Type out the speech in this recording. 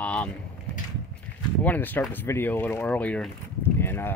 I wanted to start this video a little earlier, and